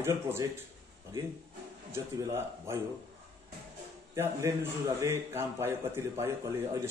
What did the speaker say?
Hydel project अघि जति बेला भयो, त्यहाँ ल्यान्ड युजरहरूले काम पायो, कतिले पायो, कसले अहिले।